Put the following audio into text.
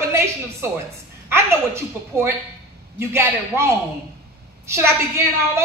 Combination of sorts. I know what you purport. You got it wrong. Should I begin all